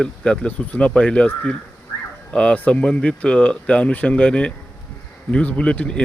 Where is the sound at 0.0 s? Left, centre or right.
Left.